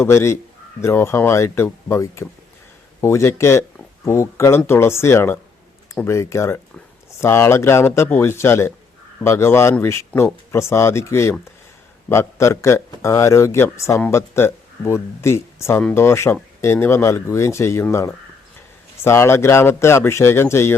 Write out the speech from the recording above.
ഉപരി ദ്രോഹമായിട്ട് ഭവിക്കും. പൂജയ്ക്ക് പൂക്കളും തുളസിയാണ് ഉപയോഗിക്കാറ്. സാളഗ്രാമത്തെ പൂജിച്ചാൽ ഭഗവാൻ വിഷ്ണു പ്രസാദിക്കുകയും ഭക്തർക്ക് ആരോഗ്യം, സമ്പത്ത്, ബുദ്ധി, സന്തോഷം എന്നിവ നൽകുകയും ചെയ്യുന്നതാണ്. സാളഗ്രാമത്തെ അഭിഷേകം.